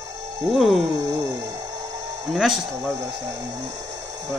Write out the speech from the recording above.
Ooh. I mean, that's just the logo, so. But.